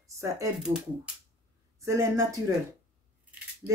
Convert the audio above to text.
Ça aide beaucoup. C'est les naturels.